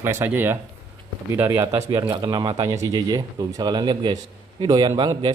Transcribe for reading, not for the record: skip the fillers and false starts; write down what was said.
Flash aja ya. Tapi dari atas biar nggak kena matanya si JJ. Tuh bisa kalian lihat guys. Ini doyan banget guys.